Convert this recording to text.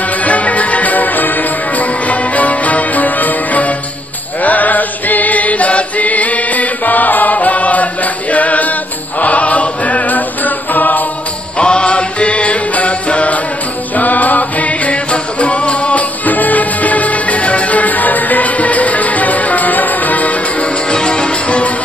أشحيلتي بار الأحيان. قلبي المكان شافي مخلوق.